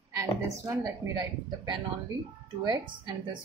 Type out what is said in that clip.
And this one, let me write with the pen only, 2x, and this